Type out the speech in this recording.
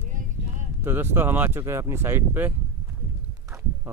तो दोस्तों हम आ चुके हैं अपनी साइट पे।